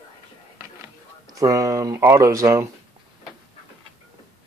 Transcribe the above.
From AutoZone.